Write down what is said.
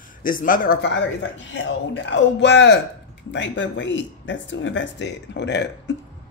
This mother or father is like, hell no. Like, but wait, that's too invested. Hold up.